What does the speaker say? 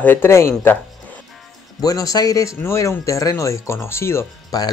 De 30. Buenos Aires no era un terreno desconocido para